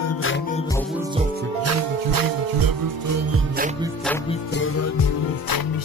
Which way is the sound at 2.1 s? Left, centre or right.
Right.